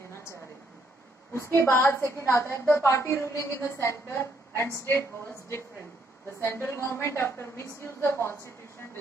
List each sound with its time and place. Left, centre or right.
0.1 s a sound: left
1.3 s a woman's voice: left
6.4 s a woman's voice: left